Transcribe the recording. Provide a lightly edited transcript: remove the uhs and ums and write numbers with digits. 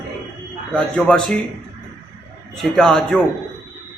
রাজ্যবাসী সেটা আজও।